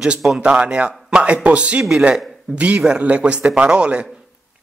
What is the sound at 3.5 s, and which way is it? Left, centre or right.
Speech, centre.